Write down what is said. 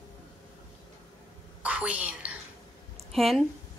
Queen. Hen.